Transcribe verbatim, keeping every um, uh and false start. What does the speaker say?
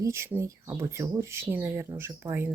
Річний або цьогорічний, мабуть, вже пагін.